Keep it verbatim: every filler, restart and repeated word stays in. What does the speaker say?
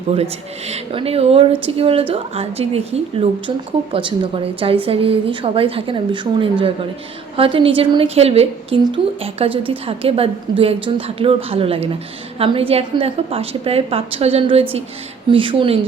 পড়েছে। মানে ওর হচ্ছে কী বলতো, আজই দেখি লোকজন খুব পছন্দ করে, চারি সাইডে যদি সবাই থাকে না ভীষণ এনজয় করে। হয়তো নিজের মনে খেলবে, কিন্তু একা যদি থাকে বা দু একজন থাকলে ওর ভালো লাগে না। আমরা এই যে এখন দেখো পাশে প্রায় পাঁচ ছজন রয়েছি, ভীষণ এনজয়।